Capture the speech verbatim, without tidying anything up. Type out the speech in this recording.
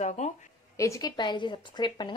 ஆகும். Educate biology subscribe பண்ணுங்கள்.